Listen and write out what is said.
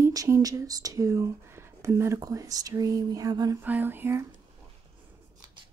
Any changes to the medical history we have on file here?